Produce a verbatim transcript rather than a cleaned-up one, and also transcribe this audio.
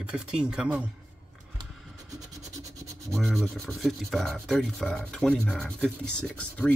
fifteen, come on. We're looking for fifty-five, thirty-five, twenty-nine, fifty-six, three.